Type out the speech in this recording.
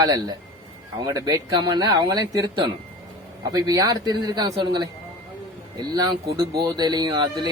அல்ல, அவங்களோட bad comment அவங்களையும் திருத்தணும். அப்ப இப்ப யார் திருந்திருக்காங்க சொல்லுங்களேன்? எல்லாம் குடு போதையிலையும் அதுல.